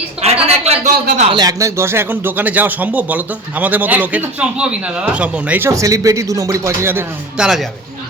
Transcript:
আর এখন 1,10,000 দাদা। তাহলে 1,10,000-এ এখন দোকানে যাওয়া সম্ভব বলো তো আমাদের মতো লোকের? একদম সম্ভবই না দাদা। সম্ভব না। এইসব সেলিব্রিটি 2 নম্বরই পয়সা যাদের, তারা যাবে।